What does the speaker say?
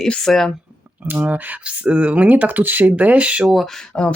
І все. Мені так тут ще йде, що.